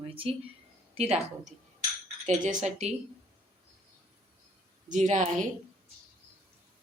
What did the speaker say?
बनवायची ती दाखवते. त्याच्यासाठी जिरा आहे.